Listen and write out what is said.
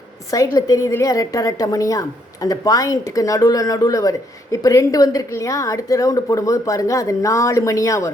சைடில் தெரியுது இல்லையா, ரெட்டை ரெட்டை மணியாக அந்த பாயிண்ட்டுக்கு நடுவில் நடுவில் வரும். இப்போ 2 வந்திருக்கு இல்லையா, அடுத்த ரவுண்டு போடும்போது பாருங்கள் அது 4 மணியாக வரும்.